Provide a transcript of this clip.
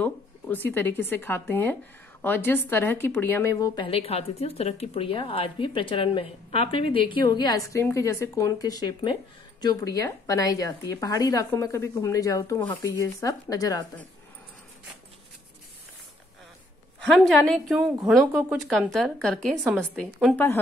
लोग उसी तरीके से खाते हैं और जिस तरह की पुड़िया में वो पहले खाती थी उस तरह की पुड़िया आज भी प्रचलन में है। आपने भी देखी होगी आइसक्रीम के जैसे कोन के शेप में जो पुड़िया बनाई जाती है। पहाड़ी इलाकों में कभी घूमने जाओ तो वहां पे ये सब नजर आता है। हम जाने क्यों घोड़ों को कुछ कमतर करके समझते, उन पर।